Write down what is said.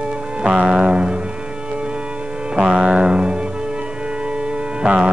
5, 5, 5.